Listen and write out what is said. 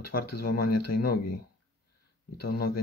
Otwarte złamanie tej nogi. I tą nogę.